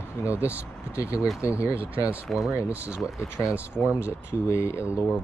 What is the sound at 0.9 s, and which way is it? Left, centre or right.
Speech, left.